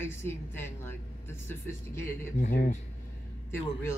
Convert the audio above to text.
Same thing, like the sophisticated hipsters. They were really.